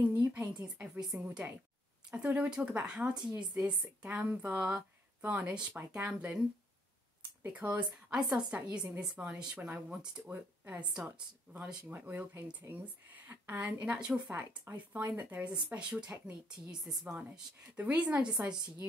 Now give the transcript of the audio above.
New paintings every single day. I thought I would talk about how to use this Gamvar varnish by Gamblin, because I started out using this varnish when I wanted to start varnishing my oil paintings. And in actual fact, I find that there is a special technique to use this varnish. The reason I decided to use